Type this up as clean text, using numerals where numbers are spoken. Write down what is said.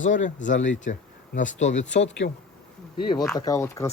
Прозорі, залиті на 100%. І от така от краса.